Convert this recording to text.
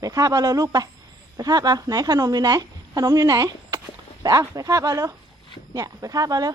ไปคาบเอาเร็วลูกไป ไปคาบเอาไหนขนมอยู่ไหน ขนมอยู่ไหน ไปเอาไปคาบเอาเร็ว เนี่ยไปคาบเอาเร็ว